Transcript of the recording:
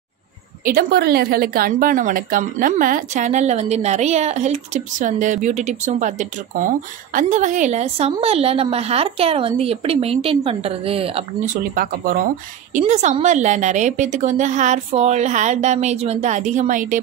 இடம்பொருளர்களுக்கு அன்பான வணக்கம். நம்ம சேனலில் வந்து நிறைய ஹெல்த் டிப்ஸ் வந்து பியூட்டி டிப்ஸும் பார்த்துட்ருக்கோம். அந்த வகையில் சம்மரில் நம்ம ஹேர் கேரை வந்து எப்படி மெயின்டைன் பண்ணுறது அப்படின்னு சொல்லி பார்க்க போகிறோம். இந்த சம்மரில் நிறைய பேர்த்துக்கு வந்து hair fall, hair damage வந்து அதிகமாகிட்டே